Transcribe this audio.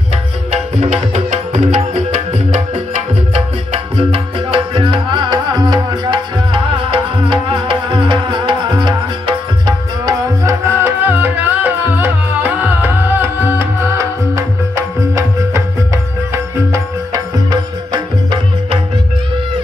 (no speech)